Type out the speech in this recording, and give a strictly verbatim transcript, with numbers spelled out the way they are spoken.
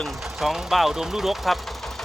ช่องบ่าวดมลูกดกครับ